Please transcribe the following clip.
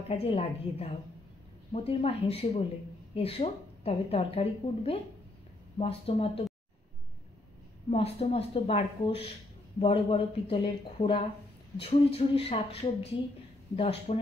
কাজে লাগিয়ে দাও। মতির মা হেসে বলে, এসো তবে তরকারি কুটবে। মস্ত মস্ত মস্ত মস্ত বারকোষ, বড় বড় পিতলের খোড়া, ঝুড়ি ঝুড়ি শাকসবজি, 10-15।